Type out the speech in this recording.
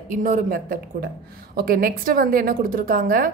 இன்னொரு மெத்தட் கூட. Okay, next வந்து என்ன கொடுத்துருக்காங்க?